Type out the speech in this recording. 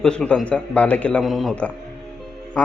सुलतानचा बालेकिल्ला म्हणून होता.